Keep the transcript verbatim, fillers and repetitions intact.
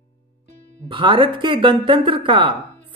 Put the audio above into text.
भारत के गणतंत्र का।